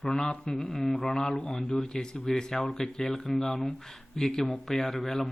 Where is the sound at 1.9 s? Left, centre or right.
Left.